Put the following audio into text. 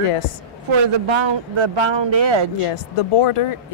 Yes. For the bound edge. Yes, the border.